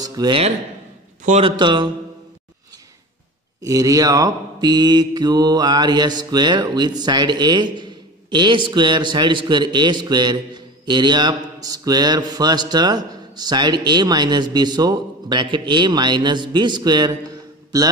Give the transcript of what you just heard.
Square fourth. Area of PQRS square with side A, A square, side square A square. Area of square first, side A minus B, so bracket A minus B square.